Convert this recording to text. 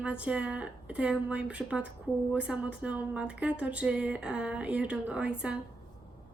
Macie, tak jak w moim przypadku, samotną matkę, to czy jeżdżą do ojca?